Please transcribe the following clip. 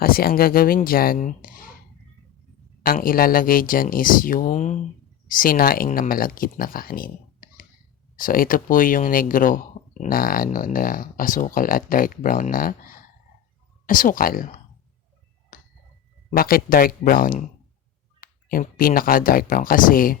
Kasi ang gagawin dyan, ang ilalagay dyan is yung sinaing na malagkit na kanin. So ito po yung negro na asukal at dark brown na asukal. Bakit dark brown? Yung pinaka dark brown kasi.